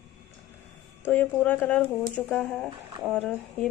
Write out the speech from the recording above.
तो ये पूरा कलर हो चुका है और ये।